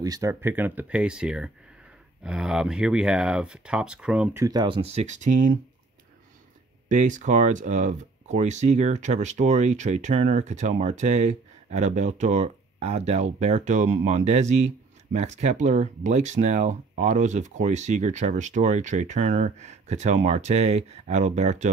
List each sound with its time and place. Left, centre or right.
0.0 s speech: centre; by 5.6 s right
6.9 s speech: right